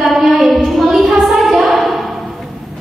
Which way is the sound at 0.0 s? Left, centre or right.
Centre.